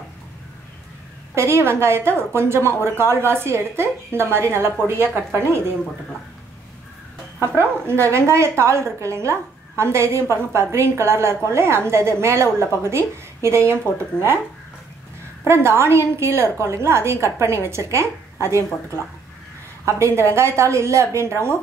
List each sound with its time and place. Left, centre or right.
1.3 s a woman's voice: right
7.3 s a woman's voice: right
15.4 s a woman's voice: right
19.8 s a woman's voice: right